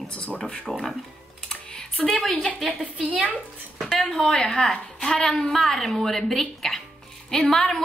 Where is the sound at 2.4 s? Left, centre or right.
Centre.